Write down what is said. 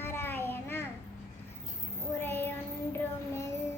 Narayana. உரையொன்றுமில்.